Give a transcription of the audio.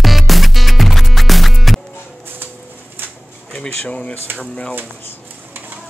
Emmy's showing us her melons.